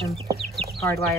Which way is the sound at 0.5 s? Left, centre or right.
Centre.